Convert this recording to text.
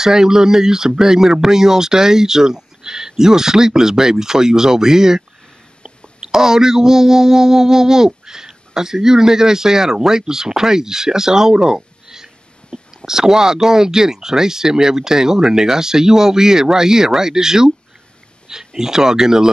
Same little nigga used to beg me to bring you on stage, or you a sleepless baby before you was over here. Oh, nigga, woo, woo, woo, woo, woo, woo. I said, you the nigga they say had a rape or some crazy shit. I said, hold on. Squad, go on get him. So they sent me everything on the nigga. I said, you over here, right here, right? This you? He started getting a little